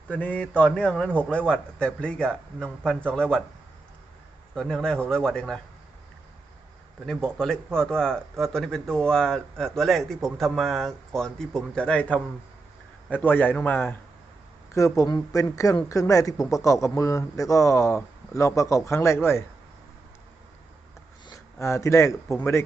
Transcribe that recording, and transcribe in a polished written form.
ตัวนี้ต่อเนื่องนั้น 600 วัตต์ แต่ peak อะ 1,200 วัตต์ ต่อเนื่องได้ 600 วัตต์เองนะ ตัวนี้บอกตัวเล็กเพราะตัวนี้เป็นตัวแรกที่ผมทำมาก่อนที่ผมจะได้ทำไอ้ตัวใหญ่ลงมา คือผมเป็นเครื่องแรกที่ผมประกอบกับมือ แล้วก็ลองประกอบครั้งแรกด้วย ที่แรกผมไม่ได้